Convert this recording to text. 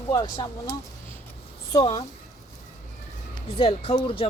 Bu akşam bunu soğan güzel kavuracağım.